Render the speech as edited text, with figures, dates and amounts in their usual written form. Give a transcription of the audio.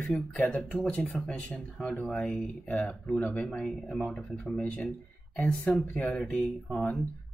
If you gather too much information, how do I prune away my amount of information, and some priority on